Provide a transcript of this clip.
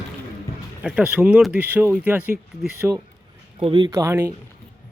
একটা সুন্দর দৃশ্য, ঐতিহাসিক দৃশ্য, কবির কাহানি।